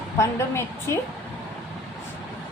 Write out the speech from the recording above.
పండు మిర్చి.